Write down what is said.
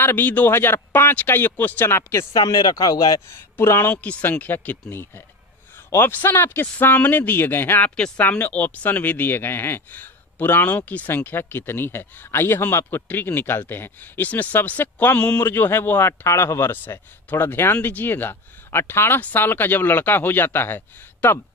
RB 2005 का ये question आपके सामने रखा हुआ है। पुराणों की संख्या कितनी है? ऑप्शन आपके सामने दिए गए हैं, आपके सामने ऑप्शन भी दिए गए हैं। पुराणों की संख्या कितनी है? आइए हम आपको ट्रिक निकालते हैं। इसमें सबसे कम उम्र जो है वो 18 वर्ष है। थोड़ा ध्यान दीजिएगा, 18 साल का जब लड़का हो जाता है तब।